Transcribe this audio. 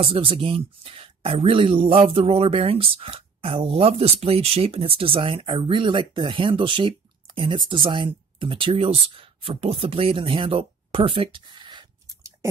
Positives again. I really love the roller bearings. I love this blade shape and its design. I really like the handle shape and its design. The materials for both the blade and the handle, perfect.